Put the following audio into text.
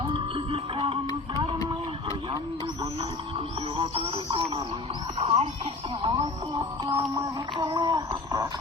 Із яскравими зорями. Троянди Донецьку з його териконами. Харківські вулиці з білими вікнами. Проспект.